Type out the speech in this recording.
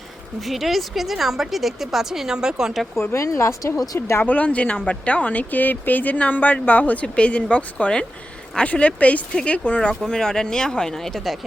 ভিডিওর স্ক্রিন যে নাম্বারটি দেখতে পাচ্ছেন, এই নাম্বার কন্ট্যাক্ট করবেন। লাস্টে হচ্ছে 11 যে নাম্বারটা, অনেকে পেজের নাম্বার বা হচ্ছে পেজ ইনবক্স করেন, আসলে পেজ থেকে কোনো রকমের অর্ডার নেওয়া হয় না। এটা দেখেন।